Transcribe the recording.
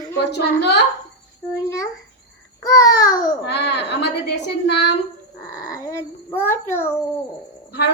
প্রচন্ড। হ্যাঁ, আমাদের দেশের নাম? ভারত।